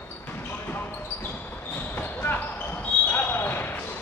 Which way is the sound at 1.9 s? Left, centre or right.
Left.